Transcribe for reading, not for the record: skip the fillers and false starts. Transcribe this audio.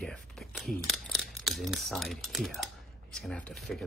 Gift. The key is inside here. He's going to have to figure.